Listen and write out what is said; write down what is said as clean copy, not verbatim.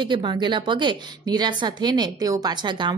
કે ભાંગેલા પગે નિરાશા થઈને તેઓ પાછા ગામ.